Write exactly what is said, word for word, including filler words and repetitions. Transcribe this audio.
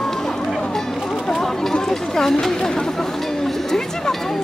비켜주지 안 들려. 들지 마.